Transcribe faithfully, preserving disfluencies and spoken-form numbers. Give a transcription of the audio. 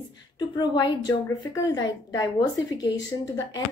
To provide geographical di- diversification to the N.